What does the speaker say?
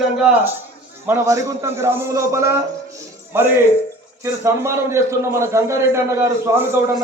విధంగా మన వరిగుంతం గ్రామం లోపల మరి చిరు సన్మానం చేస్తున్న మన గంగారెడ్డి అన్న గారు, స్వామి గౌడన్న.